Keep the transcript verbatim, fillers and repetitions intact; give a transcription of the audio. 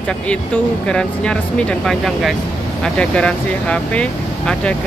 Itu garansinya resmi dan panjang guys. Ada garansi H P, ada